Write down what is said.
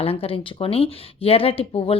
అలంకరించుకొని ఎర్రటి పువ్వులు.